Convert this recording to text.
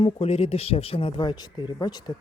Кольорі дешевше на 2,4. Бачите?